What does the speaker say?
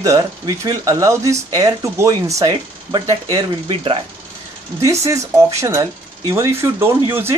Which will allow this air to go inside, but that air will be dry. This is optional. Even if you don't use it,